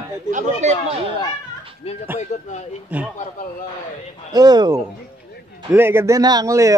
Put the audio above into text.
Lĕ kơ dêh năng lĕ.